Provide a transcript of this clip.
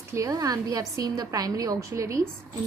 Clear, and we have seen the primary auxiliaries. In